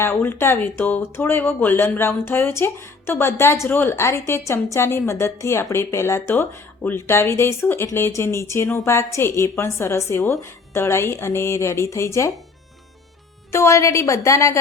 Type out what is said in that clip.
ઉલટાવ્યું તો થોડો એવો ગોલ્ડન બ્રાઉન થયો છે. તો બધા જ રોલ આ રીતે ચમચાની મદદથી આપણે પહેલાં તો ઉલટાવી દઈશું, એટલે જે નીચેનો ભાગ છે એ પણ સરસ એવો તળાઈ અને રેડી થઈ જાય. તો ઓલરેડી બધાના